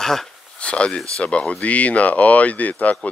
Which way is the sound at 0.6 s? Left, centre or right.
Left.